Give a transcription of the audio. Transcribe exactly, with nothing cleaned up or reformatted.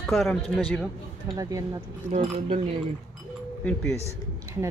كارم تما جيبها. الطبلة ديالنا. Une pièce. حنا.